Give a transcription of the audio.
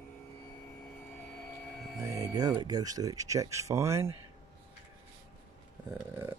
There you go, it goes through its checks fine.